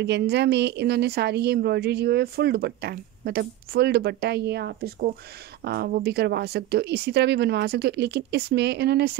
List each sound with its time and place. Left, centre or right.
0.0 s a woman's voice: right